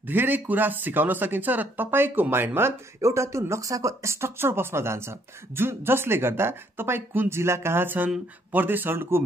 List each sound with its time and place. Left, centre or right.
0.0 s speech: right
3.0 s speech: right